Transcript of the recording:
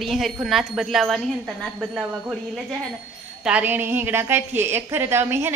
હરખું નાથ બદલાવાની હે ને, તો નાથ બદલાવવા ઘોડી લઈ જાય ને તારે એણી હિંગડા કાપીએ. એક ફેરે તો અમે હે ને.